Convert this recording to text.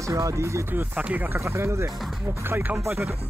私は DJ 中酒が欠かせないので、もう一回乾杯しましょう。